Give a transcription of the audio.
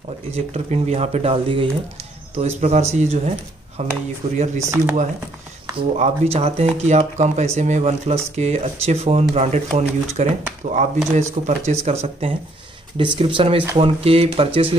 और ejector pin भी यहाँ पे डाल दी गई है। तो इस प्रकार से ये जो है हमें ये कुरियर रिसीव हुआ है। तो आप भी चाहते हैं कि आप कम पैसे में वन प्लस के अच्छे phone, branded phone use करें, तो आप भी जो है इसको परचेज़ कर सकते हैं। डिस्क्रिप्शन में इस फ़ोन के परचेस।